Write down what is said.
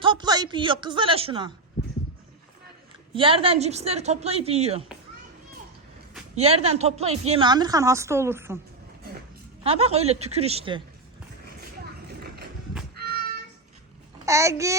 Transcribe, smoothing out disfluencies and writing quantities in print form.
Toplayıp yiyor. Kız hele şuna. Yerden cipsleri toplayıp yiyor. Yerden toplayıp yeme Amirhan, hasta olursun. Ha bak öyle tükür işte. Ege.